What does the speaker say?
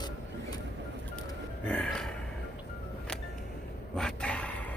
왔다.